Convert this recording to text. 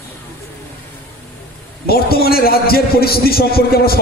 বর্তমানে রাজ্যের পরিস্থিতি সম্পর্কে আমরা।